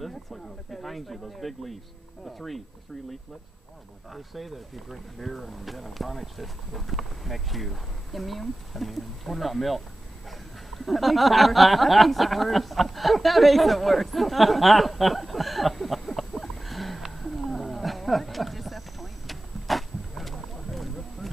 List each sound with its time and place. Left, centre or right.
0.1 s speech: centre
4.1 s speech: centre
17.0 s roaring cats: centre